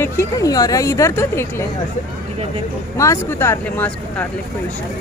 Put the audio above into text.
देखिए कहीं और है, इधर तो देख ले, इधर देखो, मास्क उतार ले, मास्क उतार ले, कोई इशू।